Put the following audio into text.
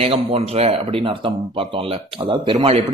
மேகம் போன்ற அப்படின்னு அர்த்தம் பார்த்தோம்ல. அதாவது பெருமாள் எப்படி